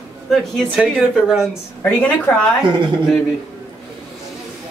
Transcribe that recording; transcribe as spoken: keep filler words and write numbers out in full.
Look, he is cute. Take it if it runs. Are you gonna cry? Maybe.